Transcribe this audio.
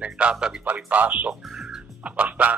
Diventata di pari passo abbastanza.